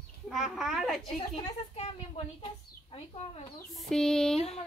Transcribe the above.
Ajá, la chiqui. Esas trenzas quedan bien bonitas. A mí como me gustan. Sí.